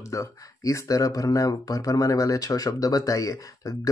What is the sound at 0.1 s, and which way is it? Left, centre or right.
Speech, left.